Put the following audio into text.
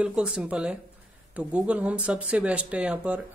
बिल्कुल सिंपल है। तो गूगल होम सबसे बेस्ट है यहाँ पर।